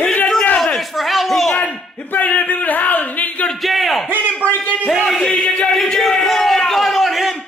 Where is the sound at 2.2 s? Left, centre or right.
Left.